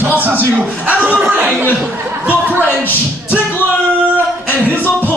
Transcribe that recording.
Tosses you out of the ring, the French Tickler and his opponent.